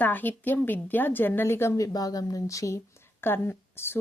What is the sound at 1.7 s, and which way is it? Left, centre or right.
Speech, left.